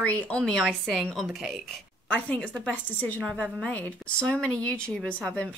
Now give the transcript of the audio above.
On the icing, on the cake. I think it's the best decision I've ever made. So many YouTubers have influenced.